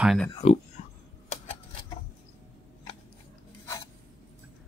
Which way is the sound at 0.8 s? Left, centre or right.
Left.